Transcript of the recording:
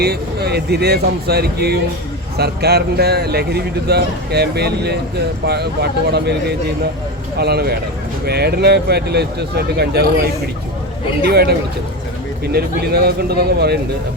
എതിരെ സംസാരിക്കുകയും സർക്കാരിന്റെ ലഹരി വിരുദ്ധ ക്യാമ്പയിനിലേക്ക് പാട്ട് പാടാൻ വരികയും ചെയ്യുന്ന ആളാണ് വേടൻ. വേടനെ ഇപ്പോൾ ഏറ്റവും ലേറ്റസ്റ്റ് ആയിട്ട് കഞ്ചാവുമായി പിടിച്ചു, തൊണ്ടിയുമായിട്ടാണ് പിടിച്ചത്. പിന്നെ ഒരു പുലിനകൊക്കെ ഉണ്ടെന്നൊക്കെ പറയുന്നുണ്ട്.